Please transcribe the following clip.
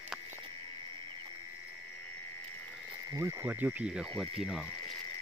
โอ้ย ขวดอยู่พี้กับขวดพี่น้อง